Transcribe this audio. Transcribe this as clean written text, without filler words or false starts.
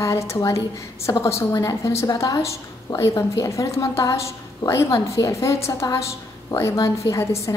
على التوالي. سبق وسوينا 2017 وأيضا في 2018 وأيضا في 2019 وأيضا في هذه السنة.